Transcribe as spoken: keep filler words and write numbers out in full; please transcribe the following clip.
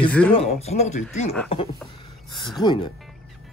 削るの？そんなこと言っていいの？すごいね。